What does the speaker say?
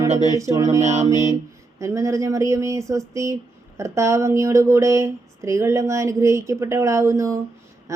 അപേക്ഷിച്ചുകൊള്ളണമേ. ആമേൻ. നന്മ നിറഞ്ഞ മറിയമേ സ്വസ്തി, കർത്താവ് അങ്ങയോടുകൂടെ, സ്ത്രീകളിൽ അങ്ങ് അനുഗ്രഹിക്കപ്പെട്ടവളാകുന്നു.